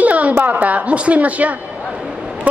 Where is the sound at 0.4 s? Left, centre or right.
Right.